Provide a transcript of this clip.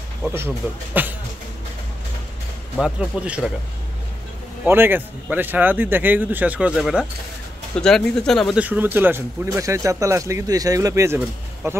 কত সুন্দর, মাত্র 2500 টাকা। অনেক আছে, মানে সারাদিন দেখাই কিন্তু শেষ করা যাবে না। তো যারা নিতে চান আমাদের শোরুমে চলে আসেন, পূর্ণিমা শাড়ি চারতলা আসলে কিন্তু এই শাড়িগুলো পেয়ে যাবেন। অথবা।